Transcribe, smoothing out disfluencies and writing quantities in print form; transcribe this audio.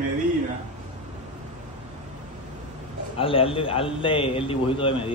Medina. Hazle el dibujito de Medina.